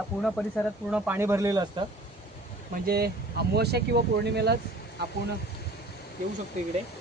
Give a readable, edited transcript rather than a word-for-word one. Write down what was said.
पूर्ण परिसरात पूर्ण पाणी भरलेलं असतं, म्हणजे अमावस्या किंवा पौर्णिमेलाच आपण येऊ शकतो इकडे.